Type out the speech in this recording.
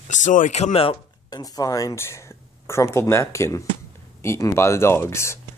So I come out and find crumpled napkin eaten by the dogs.